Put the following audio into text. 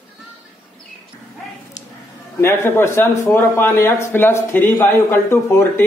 Next question, 4 upon x plus 3y equal to 14।